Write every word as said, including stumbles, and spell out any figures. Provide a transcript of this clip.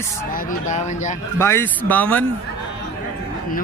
बाईस बावन। बाईस बावन।